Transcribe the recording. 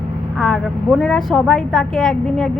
আর বোনেরা সবাই তাকে একদিন একদিন।